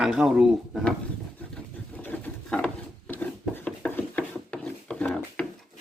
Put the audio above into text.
างเข้ารูนะครับ ครับ นะครับ